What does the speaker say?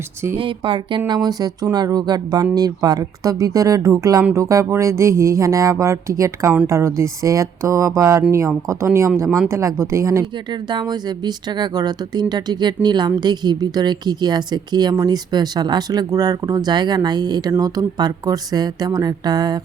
আসছি। এই পার্কের নাম হচ্ছে চুনারুঘাট বান্নির পার্ক। তো ভিতরে ঢুকলাম, ঢোকার পরে দেখি এখানে আবার টিকিট কাউন্টারও দিচ্ছে। এত আবার নিয়ম, কত নিয়ম যে মানতে লাগবো। তো এখানে টিকিটের দাম হয়েছে 20 টাকা করে। তো 3টা টিকিট নিলাম, দেখি ভিতরে কি কি আছে, কি এমন স্পেশাল। আসলে ঘোরার কোনো জায়গা নাই, এটা নতুন পার্ক করছে, তেমন একটা।